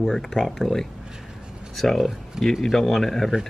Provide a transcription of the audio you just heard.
Work properly. So you don't want to ever